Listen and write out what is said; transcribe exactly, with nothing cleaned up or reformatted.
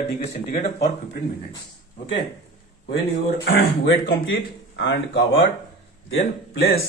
Degree centigrade for fifteen minutes. Okay. When your wait complete and covered, then place.